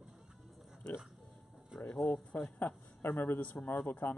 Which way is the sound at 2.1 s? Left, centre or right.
Centre.